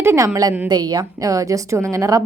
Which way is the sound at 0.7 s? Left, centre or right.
Right.